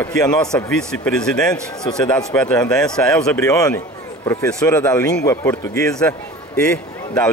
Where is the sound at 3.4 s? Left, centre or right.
Centre.